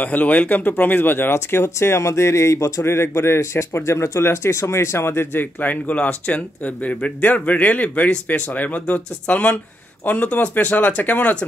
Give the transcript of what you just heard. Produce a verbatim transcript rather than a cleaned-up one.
Hello, welcome to Promise Bazar. আজকে হচ্ছে আমাদের এই বছরের একবারে শেষ পর্যায়ে আমরা চলে আসছি। এই সময় এসে আমাদের যে ক্লায়েন্টগুলো আসছেন, they are really very special. এর মধ্যে হচ্ছে সালমান অন্যতম স্পেশাল। আচ্ছা, কেমন আছেন?